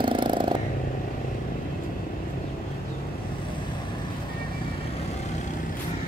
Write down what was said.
(no speech)